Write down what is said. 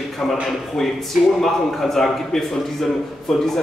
Kann man eine Projektion machen und kann sagen, gib mir von dieser